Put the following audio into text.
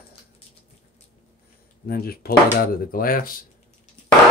And then just pull it out of the glass.